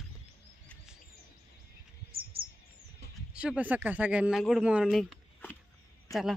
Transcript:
शुभ सकाळ सगळ्यांना, good morning. चला.